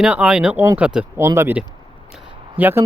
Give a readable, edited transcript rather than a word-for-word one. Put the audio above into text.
Yine aynı 10 katı, onda biri. Yakın.